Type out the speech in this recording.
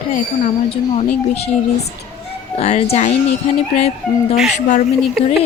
এখন আমার জন্য অনেক বেশি রিস্ক। আর জাইন এখানে প্রায় 10-12 মিনিট ধরে।